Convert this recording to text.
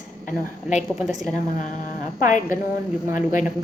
Ano, like pupunta sila ng mga park, ganun, yung mga lugar na kung